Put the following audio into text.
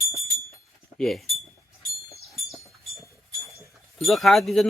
ये. तुझं खा, तिचं.